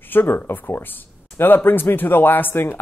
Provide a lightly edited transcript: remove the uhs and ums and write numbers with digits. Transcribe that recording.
Sugar, of course. Now that brings me to the last thing.